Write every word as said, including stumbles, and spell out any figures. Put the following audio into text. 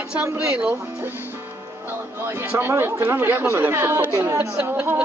Tambourine, love. Somebody can I get one of them for fucking...